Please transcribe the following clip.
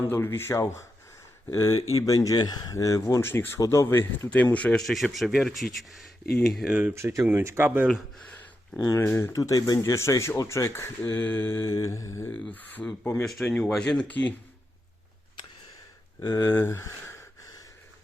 Żyrandol wisiał i będzie włącznik schodowy. Tutaj muszę jeszcze się przewiercić i przeciągnąć kabel. Tutaj będzie 6 oczek w pomieszczeniu łazienki.